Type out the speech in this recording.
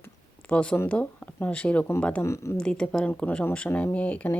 পছন্দ আপনারা সেই রকম বাদাম দিতে পারেন, কোনো সমস্যা নাই। আমি এখানে।